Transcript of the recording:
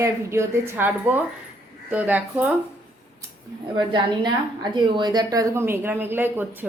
ভিডিওতে ছাড়বো। তো দেখো এবার জানি না আজ এই ওয়েদারটা দেখো মেঘলা মেঘলাই করছে।